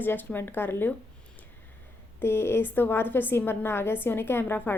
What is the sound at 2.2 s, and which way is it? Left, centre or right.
Speech, left.